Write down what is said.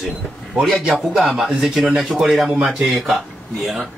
Zino oli ajja kugamba, nze kino nakikolera mu mateeka.